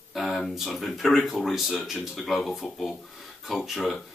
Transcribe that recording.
Sort of empirical research into the global football culture.